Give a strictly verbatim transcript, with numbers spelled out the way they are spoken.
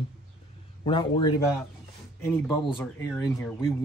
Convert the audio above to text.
We're not worried about any bubbles or air in here. We